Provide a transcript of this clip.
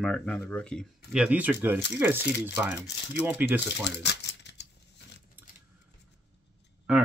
Martin on the rookie. Yeah, these are good. If you guys see these, buy them. You won't be disappointed. All